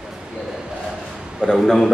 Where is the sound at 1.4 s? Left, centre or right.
Centre.